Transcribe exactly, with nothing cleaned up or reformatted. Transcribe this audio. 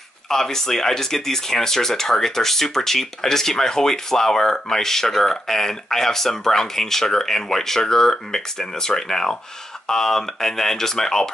Obviously, I just get these canisters at Target. They're super cheap. I just keep my whole wheat flour, my sugar, and I have some brown cane sugar and white sugar mixed in this right now. Um, and then just my all